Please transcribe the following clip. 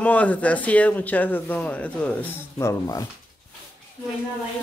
Así es, muchachos, no, eso es normal. No hay nada ahí.